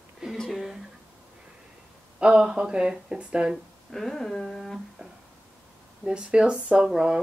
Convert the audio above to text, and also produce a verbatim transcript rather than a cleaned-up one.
Me too. Oh, okay. It's done. Ooh. This feels so wrong.